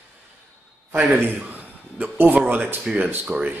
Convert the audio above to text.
Finally, the overall experience, Coray.